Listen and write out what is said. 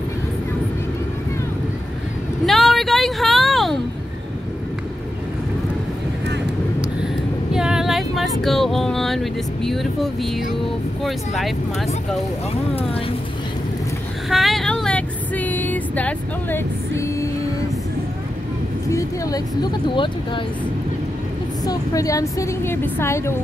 No, we're going home. Yeah, life must go on with this beautiful view. Of course, life must go on. Hi, Alexis. That's Alexis. Cutie Alexis. Look at the water, guys. It's so pretty. I'm sitting here beside the